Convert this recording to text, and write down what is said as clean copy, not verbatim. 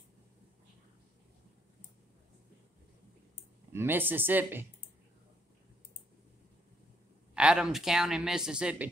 Mississippi. Adams County, Mississippi,